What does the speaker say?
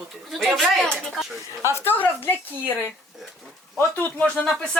Уявляєте? Автограф для Кіри. Отут можна написати.